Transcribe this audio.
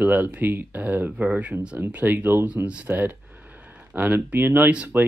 LP versions and play those instead. And it'd be a nice way.